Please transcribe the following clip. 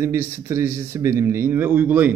Bir stratejisi benimleyin ve uygulayın.